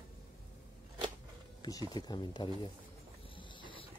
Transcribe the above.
Пишите комментарии.